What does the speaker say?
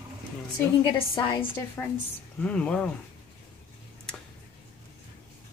So you can get a size difference. Wow.